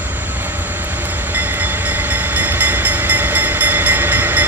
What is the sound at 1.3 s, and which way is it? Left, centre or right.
Train, right.